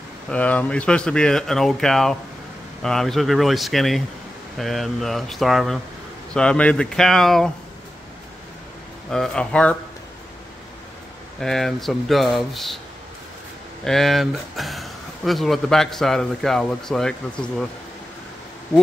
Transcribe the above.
He's supposed to be an old cow. He's supposed to be really skinny and starving. So I made the cow, a harp, and some doves. And this is what the back side of the cow looks like. This is the